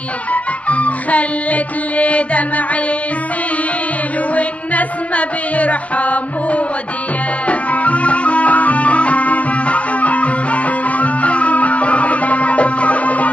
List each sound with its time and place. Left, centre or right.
0.3 s music: left
4.4 s music: left